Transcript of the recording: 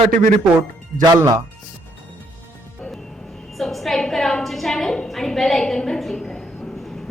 TV report, Jalna. Subscribe करा आमचे channel आणि बेल आयकॉनवर क्लिक करा.